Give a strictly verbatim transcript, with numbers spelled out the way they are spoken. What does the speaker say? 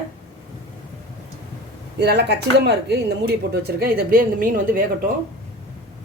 இது நல்லா கச்சிதமாக இருக்குது. இந்த மூடியை போட்டு வச்சுருக்கேன். இது அப்படியே இந்த மீன் வந்து வேகட்டும்.